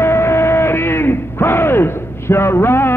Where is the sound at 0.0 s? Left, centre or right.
Left.